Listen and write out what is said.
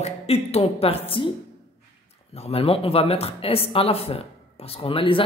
Étant parti, normalement on va mettre S à la fin parce qu'on a les.